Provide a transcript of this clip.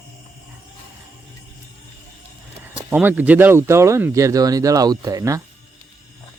અમે જે દાડો ઉતાવળ હોય ને ઘેર જવાની, દાડો આવું જ થાય ના.